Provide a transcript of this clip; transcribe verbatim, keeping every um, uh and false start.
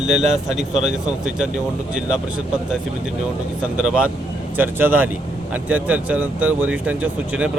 जिल्ह्याला स्थानिक स्वराज्य संस्थेच्या निवडणूक, जिल्हा परिषद, पंचायत समिती निवडणुकीसंदर्भात चर्चा झाली आणि त्या चर्चेनंतर वरिष्ठांच्या सूचनेप्रमाणे.